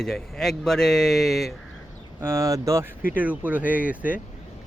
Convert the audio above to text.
যায়, একবারে 10 ফিটের উপরে হয়ে গেছে।